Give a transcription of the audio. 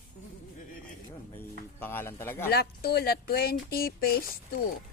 Ayun, may pangalan talaga. Block 2, Lot 20, Phase 2.